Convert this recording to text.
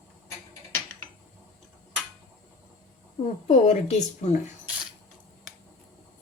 உப்பு 1 டீஸ்பூனு.